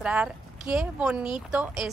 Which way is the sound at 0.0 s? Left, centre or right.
Centre.